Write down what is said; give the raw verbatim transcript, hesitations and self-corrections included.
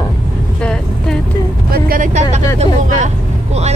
Ba't ka nagtatakip ng mukha? Kung ano.